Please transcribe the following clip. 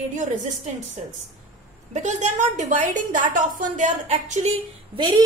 Radioresistant cells, because they are not dividing that often. They are actually very